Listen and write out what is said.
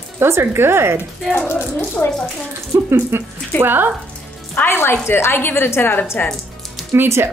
Those are good. Well, I liked it. I give it a 10 out of 10. Me too.